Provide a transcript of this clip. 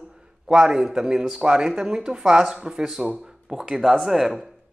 40 menos 40 é muito fácil, professor, porque dá zero.